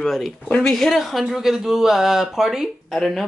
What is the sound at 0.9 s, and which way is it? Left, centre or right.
Speech, centre.